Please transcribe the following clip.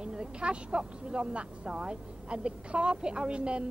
The cash box was on that side, and the carpet I remember.